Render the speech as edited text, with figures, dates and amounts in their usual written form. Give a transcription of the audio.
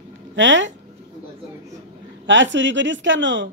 হ্যাঁ, আর চুরি করিস কেন?